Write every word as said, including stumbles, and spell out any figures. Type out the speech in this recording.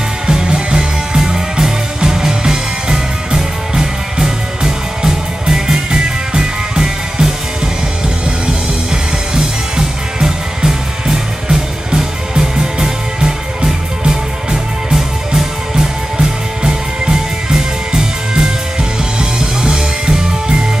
(no speech)